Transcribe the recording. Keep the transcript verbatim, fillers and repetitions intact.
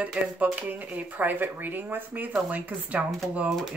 In booking a private reading with me, the link is down below.